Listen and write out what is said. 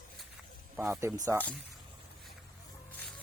ปลาเต็มสระ